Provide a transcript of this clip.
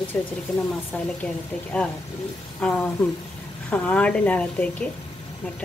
വെച്ചിരിക്കുന്ന മസാലയ്ക്കകത്തേക്ക്, ആടിനകത്തേക്ക്. മട്ടൺ.